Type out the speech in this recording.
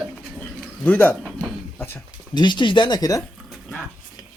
দুই দাঁত। আচ্ছা, ঢিস টিস দেয় নাকি না? না।